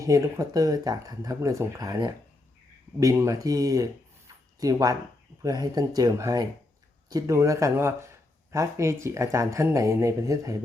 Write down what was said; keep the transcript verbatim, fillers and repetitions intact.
เฮลิคอปเตอร์จากฐานทัพเรือสงขลาเนี่ย บินมาที่ ที่วัดเพื่อให้ท่านเจิมให้ คิดดูแล้วกันว่าพระเกจิอาจารย์ท่านไหนในประเทศไทย